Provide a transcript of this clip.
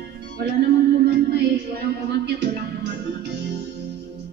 Wala namang kumanta eh. Walang umakyat, walang kumanta.